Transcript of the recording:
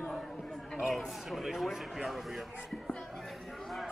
Oh, simulation CPR over here.